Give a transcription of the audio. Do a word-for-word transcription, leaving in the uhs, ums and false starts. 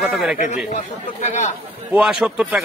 কত করে কেজি? পোয়া সত্তর টাকা।